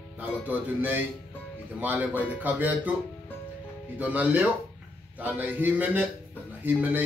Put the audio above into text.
Na loto atu nei i te maleva i te kave atu i tona leo, tāna i hīmene, tāna hīmene.